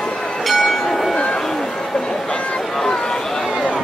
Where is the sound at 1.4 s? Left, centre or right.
Centre.